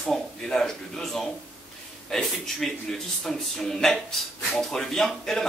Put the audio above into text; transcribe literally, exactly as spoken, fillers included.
Dès l'âge de deux ans à effectuer une distinction nette entre le bien et le mal.